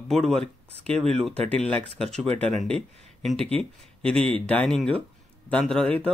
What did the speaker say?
Cupboard వర్క్స్కే వీళ్ళు 13 lakhs ఖర్చు పెట్టారండి ఇంటికి. ఇది డైనింగ్. దాని తర్వాత.